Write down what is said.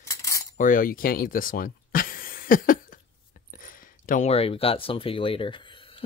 Oreo, you can't eat this one. Don't worry, we got some for you later.